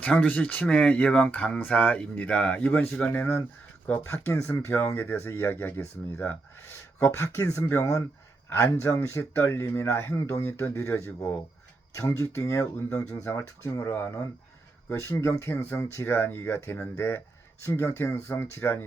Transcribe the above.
장두식 치매 예방 강사입니다. 이번 시간에는 그 파킨슨 병에 대해서 이야기하겠습니다. 그 파킨슨 병은 안정시 떨림이나 행동이 또 느려지고 경직 등의 운동 증상을 특징으로 하는 그 신경퇴행성 질환이가 되는데, 신경퇴행성 질환이